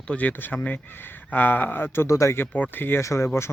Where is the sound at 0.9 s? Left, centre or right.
Left.